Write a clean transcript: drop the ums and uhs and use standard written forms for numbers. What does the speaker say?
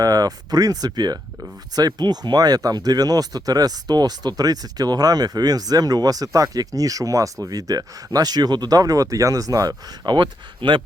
В принципі, цей плуг має там 90-100-130 кг, і він в землю у вас і так, як ніж у масло, війде. Нащо його додавлювати, я не знаю. А от.